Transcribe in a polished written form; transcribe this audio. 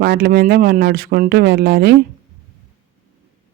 వాటి మీద మనం నడుచుకుంటూ వెళ్ళాలి.